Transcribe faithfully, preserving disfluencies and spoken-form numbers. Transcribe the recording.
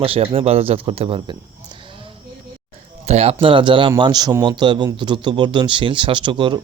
মাসে আপনি বাজারজাত করতে পারবেন। তাই আপনারা যারা মানসম্মত এবং দ্রুত বর্ধনশীল স্বাস্থ্যকর।